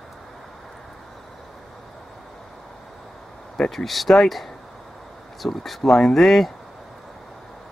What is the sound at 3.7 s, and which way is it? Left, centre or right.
Speech, centre.